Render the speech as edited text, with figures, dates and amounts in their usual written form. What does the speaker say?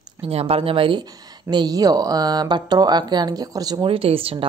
ഞാൻ പറഞ്ഞ മാതിരി നെയ്യോ ബട്ടറോ ഒക്കെ ആണെങ്കിൽ കുറച്ചും കൂടി ടേസ്റ്റ് ഉണ്ടാവും.